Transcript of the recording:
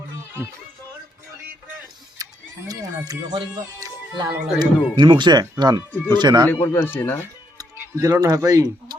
নিমখ হৈছে জান হৈছে না? না দিল নহয় পাই।